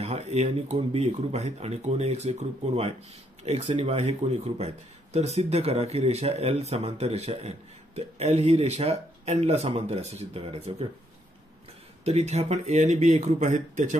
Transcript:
हा ए आणि कोन बी एकरूप आहेत आणि कोन एक्स एकरूप कोन वाय, एक्स आणि वाय हे कोन एकरूप आहेत. तर सिद्ध करा की रेषा एल समांतर रेषा एन. तर एल ही रेषा एन ला समांतर असं सिद्ध करायचं. ओके, तर इथे आपण ए आणि बी एकरूप आहेत, त्याच्या.